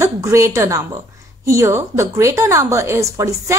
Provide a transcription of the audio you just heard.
The greater number. Here the greater number is 47.